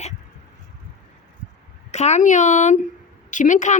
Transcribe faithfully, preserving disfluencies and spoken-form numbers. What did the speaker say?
Kamyon. Kimin kamyonu?